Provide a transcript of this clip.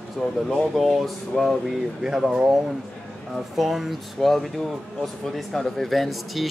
So the logos, well, we have our own fonts. Well, we do also for these kind of events,